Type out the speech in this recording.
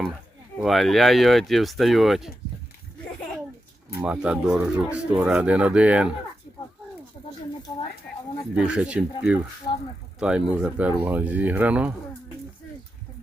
Валяють і встають. Матадор Жукстора 1-1. Більше, ніж пів тайму вже первого зіграно.